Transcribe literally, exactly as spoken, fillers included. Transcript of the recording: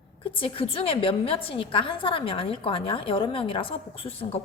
그치, 그 중에 몇몇이니까 한 사람이 아닐 거 아니야? 여러 명이라서 복수 쓴 거.